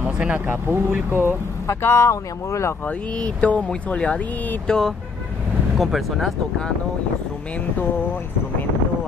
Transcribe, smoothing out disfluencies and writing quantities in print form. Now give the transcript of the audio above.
Estamos en Acapulco. Acá un día muy relajadito, muy soleadito, con personas tocando instrumento.